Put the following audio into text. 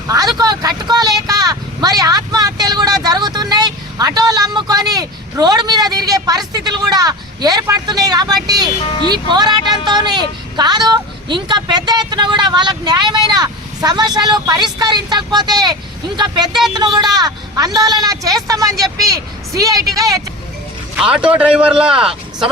కట్టుకోలేక మరి ఆత్మహత్యలు కూడా జరుగుతున్నాయి. ఆటోలు అమ్ముకొని రోడ్డు మీద తిరిగే పరిస్థితులు కూడా ఏర్పడుతున్నాయి. కాబట్టి ఈ పోరాటంతో కాదు, ఇంకా పెద్ద ఎత్తున కూడా వాళ్ళకు న్యాయమైన సమస్యలు పరిష్కరించకపోతే ఇంకా పెద్ద ఎత్తున కూడా ఆందోళన చేస్తామని చెప్పి సిఐటియుగా ఆటో డ్రైవర్ల.